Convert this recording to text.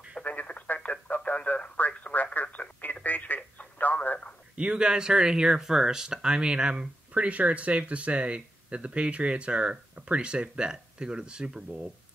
I think it's expected of them to break some records and be the Patriots dominant. You guys heard it here first. I mean, I'm pretty sure it's safe to say that the Patriots are a pretty safe bet to go to the Super Bowl.